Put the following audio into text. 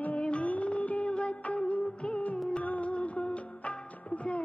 मेरे वतन के लोगों।